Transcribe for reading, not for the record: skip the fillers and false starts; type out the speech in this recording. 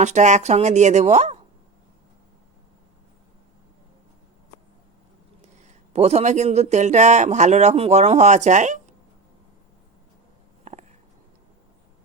মাছটা একসঙ্গে দিয়ে দেব। প্রথমে কিন্তু তেলটা ভালো রকম গরম হওয়া চাই।